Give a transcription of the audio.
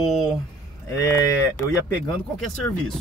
Eu ia pegando qualquer serviço.